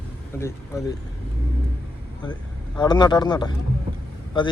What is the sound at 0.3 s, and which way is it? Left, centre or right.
Speech, centre.